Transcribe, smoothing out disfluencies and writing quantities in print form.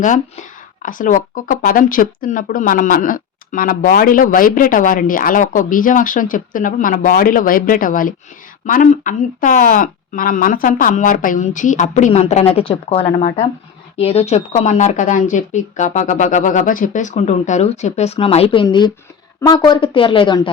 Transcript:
అసలు ఒక్కొక్క పదం చెప్తున్నప్పుడు మన బాడీలో వైబ్రేట్ అవ్వాలండి. అలా ఒక్కొక్క బీజాక్షరం చెప్తున్నప్పుడు మన బాడీలో వైబ్రేట్ అవ్వాలి. మనం అంతా మన మనసంతా అమ్మవారిపై ఉంచి అప్పుడు ఈ మంత్రాన్ని అయితే చెప్పుకోవాలన్నమాట. ఏదో చెప్పుకోమన్నారు కదా అని చెప్పి గబా గబా గబా గబా చెప్పేసుకుంటూ ఉంటారు. చెప్పేసుకున్నాం, అయిపోయింది, మా కోరిక తీరలేదు అంటారు.